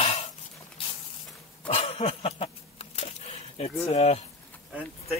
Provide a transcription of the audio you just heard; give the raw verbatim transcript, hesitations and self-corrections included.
It's uh, And take.